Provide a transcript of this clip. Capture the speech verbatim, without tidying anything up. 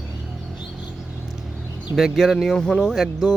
Back গিয়ারের নিয়ম হলো একদম।